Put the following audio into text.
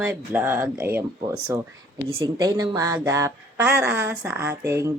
My vlog. Ayan po. So, nagising tayo ng maaga para sa ating